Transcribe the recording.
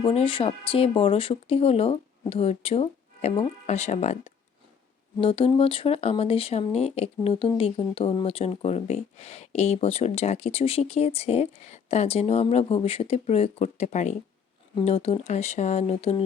জীবনের সবচেয়ে বড় শক্তি হলো ধৈর্য এবং আশাবাদ। নতুন বছর আমাদের সামনে এক নতুন দিগন্ত উন্মোচন করবে। এই বছর যা কিছু শিখিয়েছে তা যেন আমরা ভবিষ্যতে প্রয়োগ করতে পারি। নতুন আশা, নতুন।